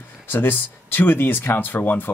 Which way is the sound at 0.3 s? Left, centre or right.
Left.